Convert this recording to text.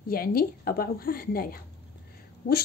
يعني أضعها هنايا. واش؟